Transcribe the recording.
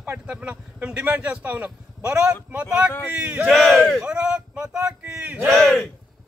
Party తరఫున మేము demand చేస్తా ఉన్నాం. భారత్ మాతా కీ జై! భారత్ మాతా కీ జై!